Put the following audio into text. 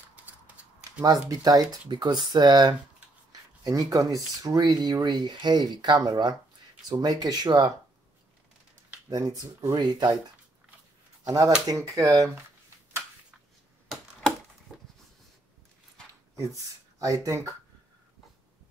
Must be tight because a Nikon is really, really heavy camera, so make sure then it's really tight. Another thing, it's, I think,